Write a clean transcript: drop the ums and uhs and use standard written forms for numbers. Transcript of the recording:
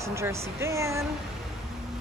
Passenger sedan.